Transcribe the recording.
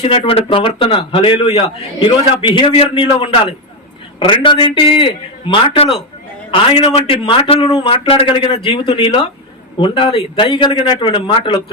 ప్రవర్తన. హల్లెలూయా. ఈరోజు ఆ బిహేవియర్ నీలో ఉండాలి. రెండోది ఏంటి? మాటలు. ఆయన వంటి మాటలను మాట్లాడగలిగిన జీవితం నీలో ఉండాలి. దయగలిగినటువంటి మాటలు.